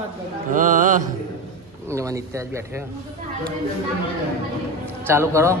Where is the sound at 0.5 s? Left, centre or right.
Right.